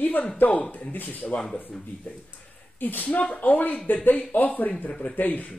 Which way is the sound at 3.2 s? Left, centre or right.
Left.